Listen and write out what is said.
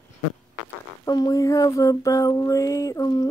And we have a Bowly.